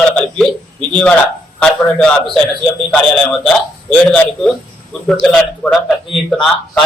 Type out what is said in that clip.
కలిపి Vijayawada corporate office అయిన CMD కార్యాలయం వద్ద 7 తారీఖు గుంటూరు జిల్లా నుంచి కూడా పెద్ద ఎత్తున.